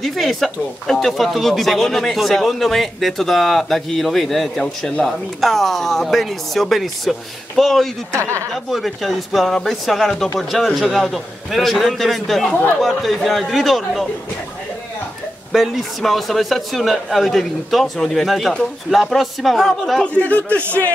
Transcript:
Difesa e ti ho fatto gol di Secondo me, detto da chi lo vede, ti ha uccellato. Ah, benissimo, benissimo. Poi tutti i meriti a voi perché avete disputato una bellissima gara dopo già aver giocato precedentemente il quarto di finale di ritorno. Bellissima questa prestazione, avete vinto. Mi sono divertito. La prossima volta. Siete tutti scemi!